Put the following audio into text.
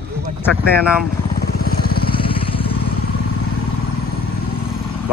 सकते हैं नाम।